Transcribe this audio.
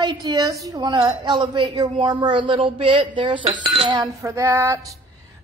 Ideas, you want to elevate your warmer a little bit. There's a stand for that.